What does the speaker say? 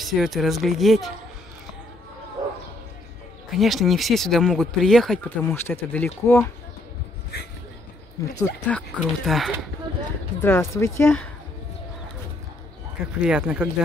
Все это разглядеть. Конечно, не все сюда могут приехать, потому что это далеко. Но тут так круто. Здравствуйте. Как приятно, когда